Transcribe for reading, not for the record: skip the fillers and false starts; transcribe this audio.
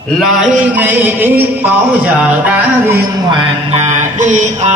Lại ngay yết tổ giờ đã thiên hoàng đi.